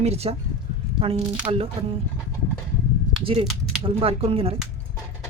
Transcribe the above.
मिरच्या आणि आलं आणि जिरे घालून बारीक करून घेणार आहे.